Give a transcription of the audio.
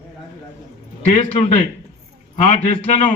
టెస్ట్లు ఉంటాయి. ఆ టెస్ట్లను.